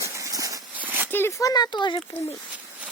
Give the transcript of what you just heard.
Телефона тоже помыть.